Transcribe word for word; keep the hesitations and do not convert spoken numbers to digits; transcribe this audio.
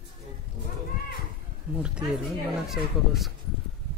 मूर्तिहरू पनि बनाएको छ।